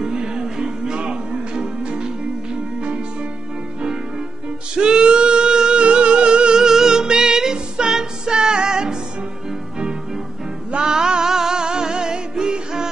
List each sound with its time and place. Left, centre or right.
0.0 s music: centre
4.7 s singing: right
10.7 s music: centre